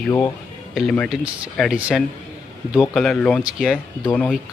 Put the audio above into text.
Dio limited edition दो colour launch किया है, दोनों ही।